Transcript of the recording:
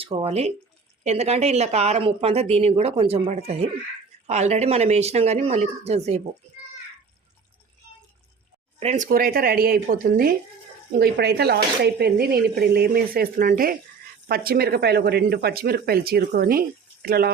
కోవాలి. ఎందుకంటే ఇలా కారం ఉప్పు అంతా దీనికి కూడా కొంచెం పడుతుంది. ఆల్రెడీ మనం వేసినాం కానీ మళ్ళీ కొంచెం సేపు. ఫ్రెండ్స్, కూర అయితే రెడీ అయిపోతుంది. ఇంకా ఇప్పుడైతే లాస్ట్ అయిపోయింది. నేను ఇప్పుడు ఇలా ఏం వేసేస్తున్నా అంటే పచ్చిమిరపకాయలు ఒక 2 పచ్చిమిరపకాయలు చీరుకొని ఇట్లా.